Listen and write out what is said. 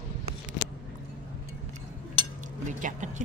Becak kecil.